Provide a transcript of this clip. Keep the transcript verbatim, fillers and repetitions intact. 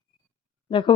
দেখো।